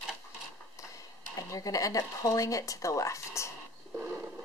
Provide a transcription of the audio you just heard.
And you're going to end up pulling it to the left.